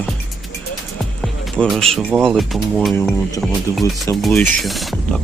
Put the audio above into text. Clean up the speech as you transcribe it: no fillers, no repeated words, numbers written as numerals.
Перешивали, по-моєму, треба дивитися ближче. Так.